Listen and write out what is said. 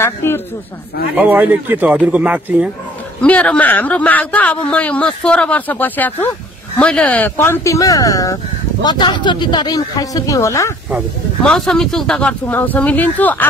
तिर्छु sir. अब अहिले के छ हजुरको माग चाहिँ यहाँ? मेरोमा हाम्रो माग त अब म 16 वर्ष बसेको छु, मैले कम्तीमा 50 चोटि त ऋण खाइसकेँ होला। मौसमी चुक्ता गर्छु, मौसमी लिन्छु।